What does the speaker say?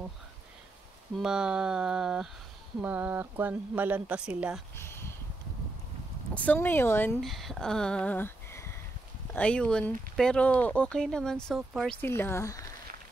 Malanta sila. So ngayon, ayun, pero okay naman so far sila.